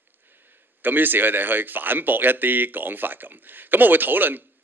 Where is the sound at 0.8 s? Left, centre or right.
Right.